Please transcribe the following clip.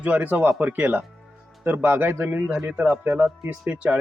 ज्वारीचा वापर केला तर बागायत जमीन झाली तर आपल्याला 30 ते 40.